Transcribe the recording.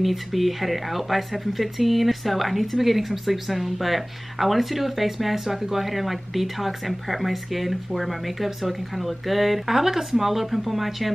Need to be headed out by 7:15, so I need to be getting some sleep soon, but I wanted to do a face mask so I could go ahead and like detox and prep my skin for my makeup so it can kind of look good. I have like a small little pimple on my chin,